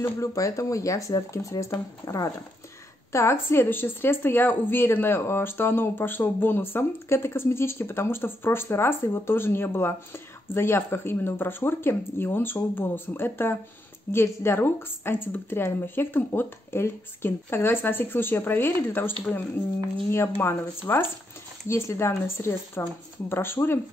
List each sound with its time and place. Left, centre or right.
0.2 s speech: left
20.9 s speech: left